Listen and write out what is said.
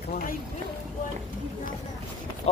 Come on. I will, but.